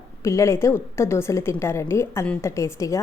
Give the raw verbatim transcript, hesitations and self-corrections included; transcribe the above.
పిల్లలైతే ఉత్త దోశలు తింటారండి, అంత టేస్టీగా.